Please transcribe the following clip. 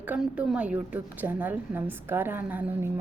Welcome to my YouTube channel. ನಮಸ್ಕಾರ, ನಾನು ನಿಮ್ಮ.